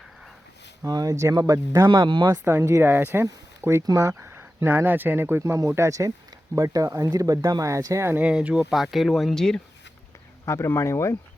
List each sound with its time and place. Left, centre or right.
0.9 s speech: right
2.0 s speech: right
2.3 s speech: right
4.3 s speech: right
5.4 s speech: right
8.2 s speech: centre
8.8 s speech: centre
10.4 s speech: left